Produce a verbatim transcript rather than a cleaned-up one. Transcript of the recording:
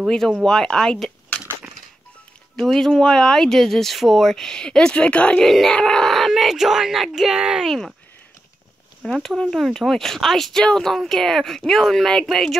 The reason why I the reason why I did this for is because you never let me join the game. But I told him to join. I still don't care. You make me join.